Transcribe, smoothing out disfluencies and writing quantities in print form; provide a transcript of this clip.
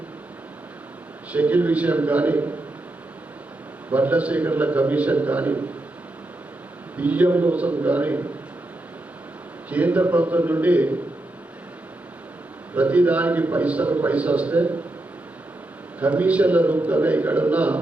షకీల్ విషయం కానీ, వడ్ల సేకరణల కమిషన్ కానీ, బియ్యం కోసం కానీ కేంద్ర ప్రభుత్వం నుండి ప్రతిదానికి పైసలు పైసా వస్తే కమిషన్ల రూపంగా ఇక్కడున్న.